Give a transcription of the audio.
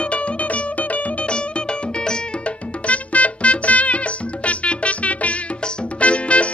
(no speech)